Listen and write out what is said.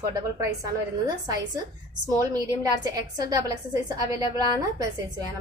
Affordable price ആണ് വരുന്നത്. Size small, medium, large, XL, double XL size available ആണ്. Plus size വേണം.